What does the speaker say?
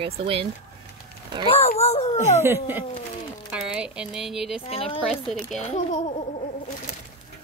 Goes the wind. All right. Whoa, whoa, whoa, whoa. All right, and then you're just going to press it again.